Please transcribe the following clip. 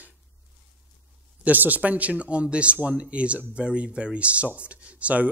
The suspension on this one is very, very soft. So